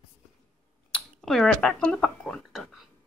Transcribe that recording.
I'll be right back when the popcorn's done.